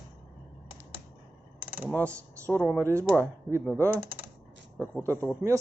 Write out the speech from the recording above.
У нас сорвана резьба. Видно, да? Как вот это вот место.